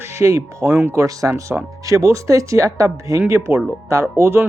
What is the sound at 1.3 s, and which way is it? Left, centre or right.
Speech, right.